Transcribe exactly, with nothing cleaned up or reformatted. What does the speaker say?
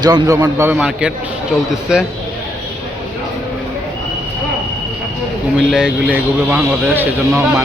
জমজমাটভাবে market চলতেছে। কুমিল্লা এগুলো এগোবে বাংলাদেশ, সেজন্য।